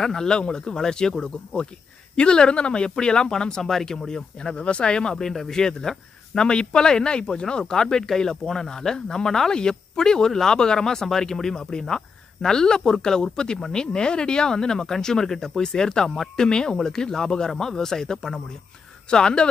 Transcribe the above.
நல்ல உங்களுக்கு வளர்ச்சியை கொடுக்கும். ஓகே, இதிலிருந்து நம்ம எப்படியெல்லாம் பணம் சம்பாதிக்க முடியும்? ஏன்னா விவசாயம் அப்படின்ற விஷயத்தில் நம்ம இப்போல்லாம் என்ன ஆகி போச்சுன்னா, ஒரு கார்பரேட் கையில் போனனால நம்மளால் எப்படி ஒரு லாபகரமாக சம்பாதிக்க முடியும் அப்படின்னா, நல்ல பொருட்களை உற்பத்தி பண்ணி நேரடியாக வந்து நம்ம கன்சியூமர்கிட்ட போய் சேர்த்தா மட்டுமே உங்களுக்கு லாபகரமாக விவசாயத்தை பண்ண முடியும். ஸோ அந்த